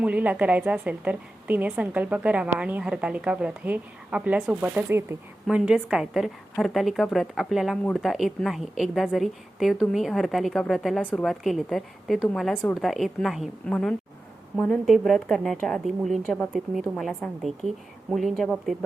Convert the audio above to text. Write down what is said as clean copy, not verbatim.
मुलीला करायचा असेल तर तिने संकल्प करावा आणि हरतालिका व्रत हे आपल्यासोबतच येते. म्हणजेच काय, तर हरतालिका व्रत आपल्याला मोडता येत नाही. एकदा जरी ते तुम्ही हरतालिका व्रताला सुरुवात केली तर ते तुम्हाला सोडता येत नाही. म्हणून ते व्रत करण्याच्या आधी मुलींच्या बाबतीत मी तुम्हाला सांगते की मुलींच्या बाबतीत.